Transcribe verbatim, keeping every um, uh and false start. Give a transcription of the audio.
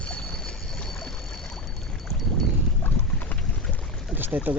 Basta ito.